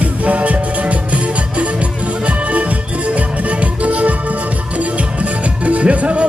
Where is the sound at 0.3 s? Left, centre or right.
Right.